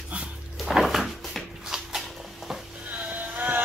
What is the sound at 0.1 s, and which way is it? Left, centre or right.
Cupboard open or close, right.